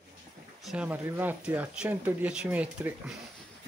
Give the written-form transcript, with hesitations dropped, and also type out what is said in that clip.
Siamo arrivati a 110 metri.